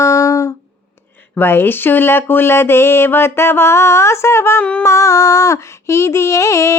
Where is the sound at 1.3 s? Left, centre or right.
Left.